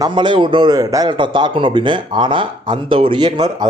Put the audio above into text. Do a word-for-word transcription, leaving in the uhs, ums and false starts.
நம்மளே இன்னொரு டைரக்டரை தாக்கணும் அப்படின்னு. ஆனால் அந்த ஒரு இயக்குனர்.